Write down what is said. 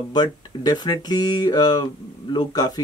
But definitely लोग काफ़ी।